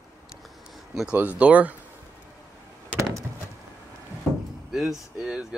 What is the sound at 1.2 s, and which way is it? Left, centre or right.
Speech, centre.